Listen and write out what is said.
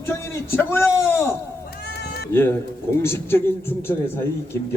충청인이 최고야! 예, 공식적인 충청의 사이 김경.